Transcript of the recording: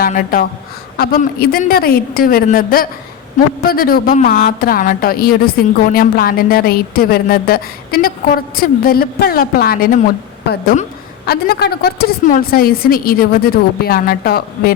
ആണ് കേട്ടോ. അപ്പം ഇതിന്റെ റേറ്റ് വരുന്നത് 30 രൂപ മാത്രമാണ് കേട്ടോ ഈ ഒരു സിങ്കോണിയം പ്ലാന്റിന്റെ റേറ്റ് വരുന്നത്. ഇതിന്റെ കുറച്ച് വലുപ്പമുള്ള പ്ലാന്റിന് 30ഉം അതിനെക്കാട്ടും കുറച്ചൊരു സ്മോൾ സൈസിന് 20 രൂപയാണ് കേട്ടോ.